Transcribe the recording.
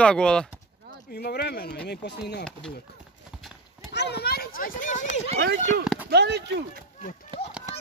Dva gola. Ima vremena, ima i poslednji napad uvek. Ajmo, Mariću, Mariću! Mariću!